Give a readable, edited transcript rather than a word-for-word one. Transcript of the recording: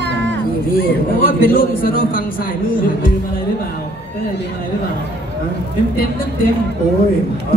พี่ โอ้ยเป็นลมซะเนาะฟังสายมือ ลืมอะไรหรือเปล่าเต้ยลืมอะไรหรือเปล่า เต็มเต็มเต็มเต็ม โอ้ย